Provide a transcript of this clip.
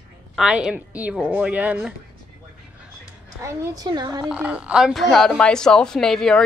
I am evil again. I need to know how to do. I'm proud of myself, Navy. Are